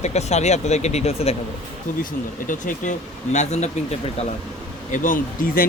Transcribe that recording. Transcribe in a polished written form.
একটা শাড়ি আপনাদেরকে ডিটেলসে দেখাবো। খুবই সুন্দর, এটা হচ্ছে একটু ম্যাজেন্ডা পিঙ্ক টাইপের কালার এবং ডিজাইন।